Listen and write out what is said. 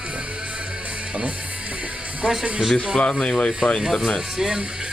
А ну? Какое сегодня число? Бесплатный Wi-Fi интернет. 7.